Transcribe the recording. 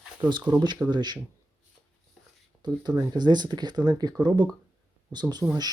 Така ось коробочка, до речі. Тут тоненька. Здається, таких тоненьких коробок у Samsung.